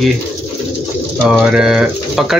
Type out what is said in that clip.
ये और पकड़।